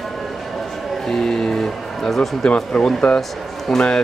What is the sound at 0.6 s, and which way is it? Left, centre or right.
Music, centre.